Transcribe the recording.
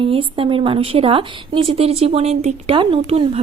ইসলামের মানুষেরা নিজেদের জীবনের দিকটা নতুনভাবে।